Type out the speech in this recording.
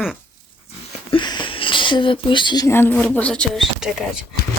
Psy wypuścić na dwór, bo zaczęły szczekać.